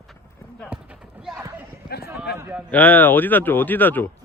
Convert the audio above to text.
야, 어디다 줘, 어디다 줘.